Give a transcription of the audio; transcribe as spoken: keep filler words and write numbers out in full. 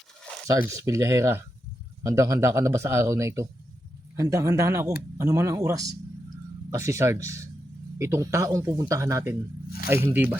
Sarge Pillahera, handang-handa ka na ba sa araw na ito? Handang-handa na ako, ano man ang oras. Kasi Sarge, itong taong pupuntahan natin ay hindi ba.